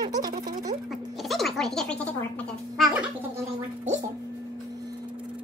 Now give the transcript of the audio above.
If it's anything like Florida, if you get a free ticket or like the, well, we don't have free ticket games anymore. We used to.